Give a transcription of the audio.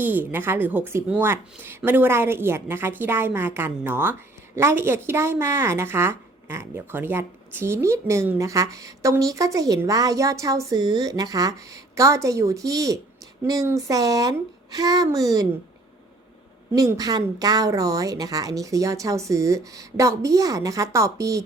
นะคะ หรือ 60 งวด มาดูรายละเอียดนะคะที่ได้มากันเนาะรายละเอียดที่ได้มานะคะเดี๋ยวขออนุญาตชี้นิดนึงนะคะ ตรงนี้ก็จะเห็นว่ายอดเช่าซื้อนะคะ ก็จะอยู่ที่ 151,900นะคะ อันนี้คือยอดเช่าซื้อ ดอกเบี้ยนะคะ ต่อปี